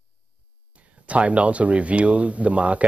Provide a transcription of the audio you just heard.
Time now to review the market.